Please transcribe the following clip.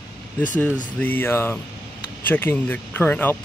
This is the checking the current output.